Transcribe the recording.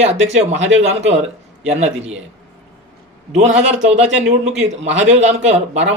अध्यक्ष महादेव जानकर यांना दिली आहे. 2014च्या निवडणुकीत महादेव जानकर.